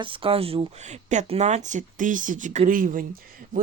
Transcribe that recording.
Скажу, 15 тисяч гривень. Ви